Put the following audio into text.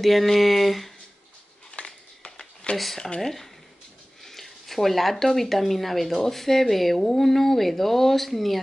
Tiene, pues, a ver, folato, vitamina B12, B1, B2,